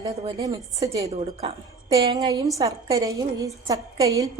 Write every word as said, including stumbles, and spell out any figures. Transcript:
നല്ലതുപോലെ മിക്സ് ചെയ്ത് കൊടുക്കാം. തേങ്ങയും ശർക്കരയും ഈ ചക്കയിൽ.